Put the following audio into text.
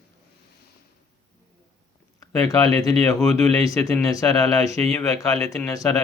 Ve kâletil yehudu leysetin nesara ala şeyin ve kâletin nesara.